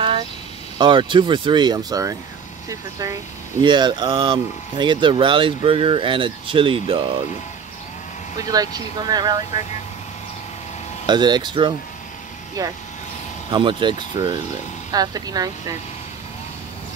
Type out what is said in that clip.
Or 2 for 3, I'm sorry. 2 for 3. Yeah, can I get the Rally's burger and a chili dog? Would you like cheese on that Rally burger? Is it extra? Yes. How much extra is it? 59 cents.